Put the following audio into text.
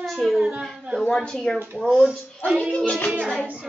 to go onto your world. Oh, you can change that.